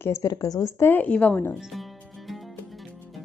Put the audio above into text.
Que espero que os guste y vámonos.